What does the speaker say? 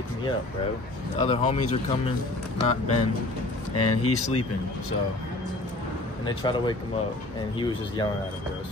Me up, bro. The other homies are coming, not Ben, and he's sleeping, so. And they try to wake him up, and he was just yelling at him, bro.